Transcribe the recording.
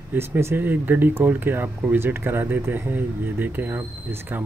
इसमें से एक गड्डी खोल के आपको विज़िट करा देते हैं। ये देखें आप, इसका।